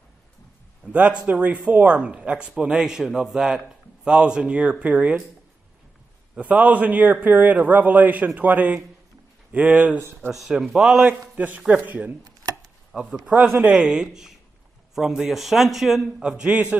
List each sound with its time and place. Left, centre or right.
0.9 s speech: right
6.4 s speech: right
10.3 s a man's voice: centre
11.1 s a man's voice: right
12.9 s a man's voice: centre
16.2 s a man's voice: centre
16.4 s speech: right